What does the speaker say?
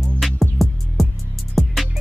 (no speech)